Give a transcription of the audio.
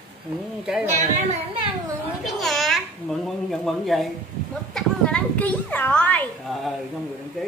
Ừ, cái nhà mình ăn mừng cái nhà. Mừng mừng mừng gì? 100 người đăng ký rồi. Ờ, 100 người đăng ký.